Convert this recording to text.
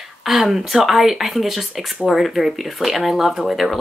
So I think it's just explored very beautifully, and I love the way their